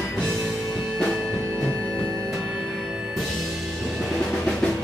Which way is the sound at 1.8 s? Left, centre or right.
Centre.